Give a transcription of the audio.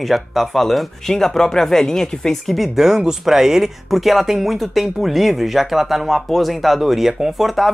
Já que tá falando, xinga a própria velhinha que fez kibidangos pra ele, porque ela tem muito tempo livre, já que ela tá numa aposentadoria confortável.